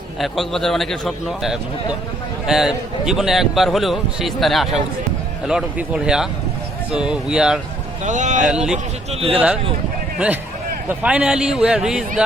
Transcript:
Cox's Bazar অনেকের স্বপ্ন মুহূর্ত, জীবনে একবার হলেও সেই স্থানে আসা উচিত। Lot of people here, so we are live together. Finally we are reach the.